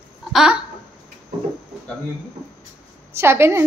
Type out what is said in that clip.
आ? चाबी. चाबी.